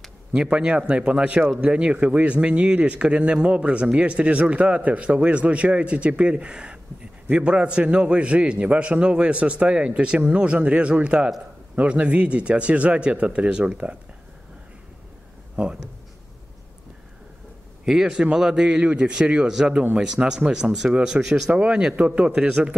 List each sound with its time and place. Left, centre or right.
0.3 s a man's voice: centre
15.5 s speech: right
17.8 s a man's voice: centre